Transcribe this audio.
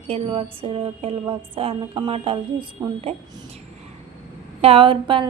కేజీల బాక్స్, 20 కేజీల బాక్స్. అన్నకమాటాలు చూసుకుంటే 50 రూపాయలు.